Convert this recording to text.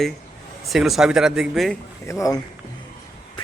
সেগুলো সবই তারা দেখবে এবং।